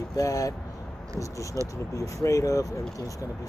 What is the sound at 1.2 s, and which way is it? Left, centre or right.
Speech, left.